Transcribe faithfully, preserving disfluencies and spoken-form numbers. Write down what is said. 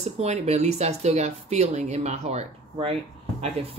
Disappointed, but at least I still got feeling in my heart, right? I can